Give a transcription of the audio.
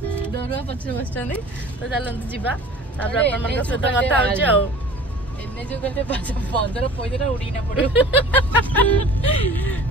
ଦରୁଆ ପଛରେ ବସିଛନ୍ତି। ତ ଚାଲନ୍ତୁ ଯିବା, ତାପରେ ଆପଣମାନଙ୍କ ସହିତ କଥା ହଉଛି। ଆଉ ଏନ୍ଏଚ୍ ଗଲେ 15 ପଇସାଟା ଉଡ଼ିକିନା ପଡ଼ିବ।